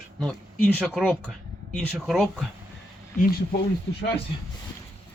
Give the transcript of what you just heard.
Ну, інша коробка, інша коробка, інше повністю шасі.